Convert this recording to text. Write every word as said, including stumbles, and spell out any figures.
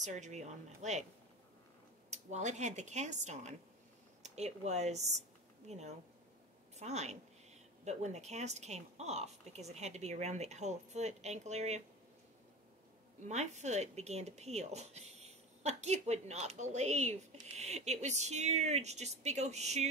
Surgery on my leg. While it had the cast on, it was, you know, fine. But when the cast came off, because it had to be around the whole foot, ankle area, my foot began to peel. Like you would not believe. It was huge, just big old huge.